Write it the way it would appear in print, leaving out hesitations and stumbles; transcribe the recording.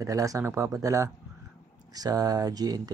Kadalasang nagpapadala sa GNT.